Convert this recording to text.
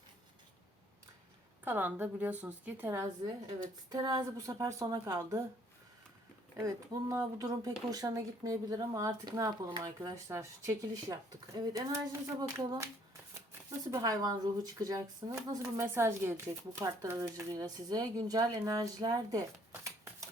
Kalan da biliyorsunuz ki terazi. Evet, terazi bu sefer sona kaldı. Evet, bununla bu durum pek hoşlarına gitmeyebilir ama artık ne yapalım arkadaşlar? Çekiliş yaptık. Evet, enerjinize bakalım. Nasıl bir hayvan ruhu çıkacaksınız? Nasıl bir mesaj gelecek bu kartlar aracılığıyla size? Güncel enerjilerde.